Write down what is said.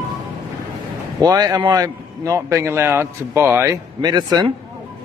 Why am I not being allowed to buy medicine?